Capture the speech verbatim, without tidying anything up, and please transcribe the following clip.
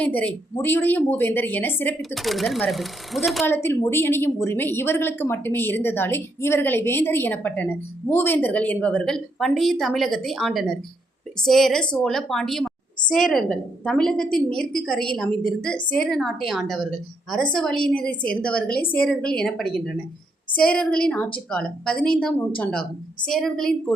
மூவேந்தரை முடியுடைய மூவேந்தர் என சிறப்பித்துக் கூறுதல் மரபு. முற்காலத்தில் முடியணியும் உரிமை இவர்களுக்கு மட்டுமே இருந்ததாலே இவர்களை வேந்தர் எனப்பட்டனர். மூவேந்தர்கள் என்பவர்கள் பண்டைய தமிழகத்தை ஆண்டனர். சேர, சோழ, பாண்டிய. சேரர்கள் தமிழகத்தின் மேற்குக் கரையில் அமைந்திருந்த சேர நாட்டை ஆண்டவர்கள். அரச வழியினரைச் சேர்ந்தவர்களே சேரர்கள் எனப்படுகின்றனர். சேரர்களின் ஆட்சிக் காலம் பதினைந்தாம் நூற்றாண்டாகும். சேரர்களின்.